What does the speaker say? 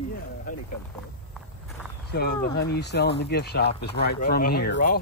Honey comes from. So the honey you sell in the gift shop is right from here. Raw.